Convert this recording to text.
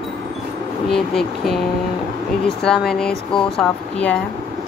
ये देखें जिस तरह मैंने इसको साफ़ किया है।